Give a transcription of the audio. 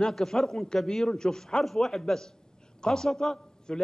هناك فرق كبير، شوف حرف واحد بس، قسط.